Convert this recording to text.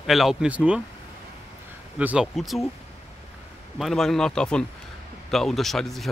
Erlaubnis nur. Das ist auch gut so, meiner Meinung nach. Davon, da unterscheidet sich